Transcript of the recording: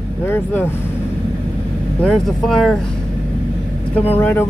There's the fire. It's coming right over.